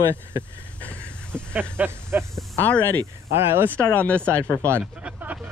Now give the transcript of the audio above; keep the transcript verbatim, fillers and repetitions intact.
With. Already. All right, let's start on this side for fun.